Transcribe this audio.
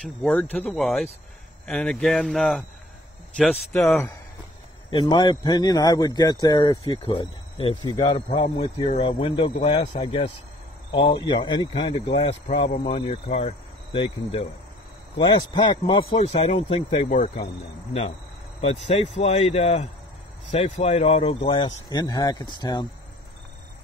Word to the wise. And again, in my opinion, I would get there if you could. If you got a problem with your window glass, I guess all, you know, any kind of glass problem on your car, they can do it. Glasspack mufflers, I don't think they work on them, no. But Safelite Auto Glass in Hackettstown.